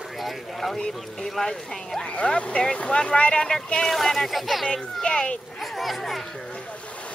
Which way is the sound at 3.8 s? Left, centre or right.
Centre.